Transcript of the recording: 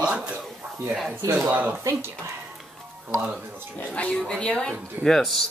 Yeah, it's got a lot of. Thank you. A lot of illustrations. Are you videoing? Yes.